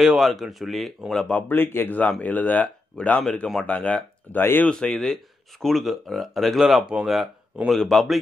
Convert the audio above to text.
குறைவாக இருக்குன்னு சொல்லி உங்களை பப்ளிக் எக்ஸாம் எழுத விடாமல் இருக்க மாட்டாங்க. தயவு செய்து ஸ்கூலுக்கு ரெகுலராக போங்க. உங்களுக்கு பப்ளிக்.